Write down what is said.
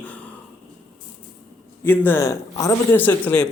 இந்த அரபு தேசத்திலே.